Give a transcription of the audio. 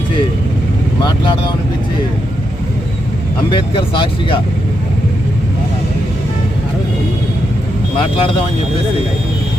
మాట్లాడదాం అనిపించి అంబేద్కర్ సాక్షిగా మాట్లాడదామని చెప్పేసి.